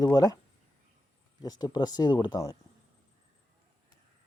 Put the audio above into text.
ഇതുപോലെ just press ചെയ്ത് കൊടുത്താൽ മതി.